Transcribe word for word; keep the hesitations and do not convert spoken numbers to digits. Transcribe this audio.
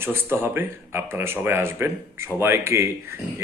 মঞ্চস্থ হবে। আপনারা সবাই আসবেন, সবাইকে।